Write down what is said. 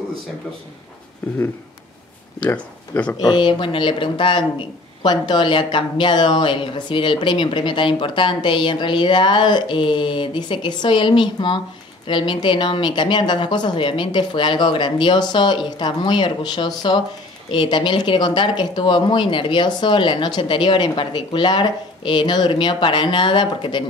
The same person. Yes, of course. Bueno, le preguntaban cuánto le ha cambiado el recibir el premio, un premio tan importante, y en realidad dice que soy el mismo, realmente no me cambiaron tantas cosas, obviamente fue algo grandioso y está muy orgulloso. También les quiero contar que estuvo muy nervioso la noche anterior en particular, no durmió para nada porque